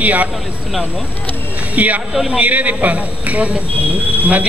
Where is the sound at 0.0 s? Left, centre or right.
Right.